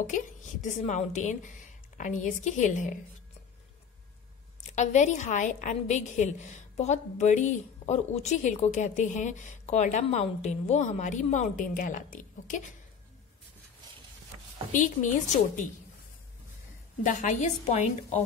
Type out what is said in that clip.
Okay, this is mountain and ये इसकी हिल है। A very high and big hill, बहुत बड़ी और ऊंची हिल को कहते हैं called a mountain, वो हमारी माउंटेन कहलाती है। Okay, peak means चोटी। The highest point of